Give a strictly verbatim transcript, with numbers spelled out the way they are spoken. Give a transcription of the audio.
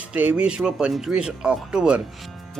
तेवीस व पंचवीस ऑक्टोबर.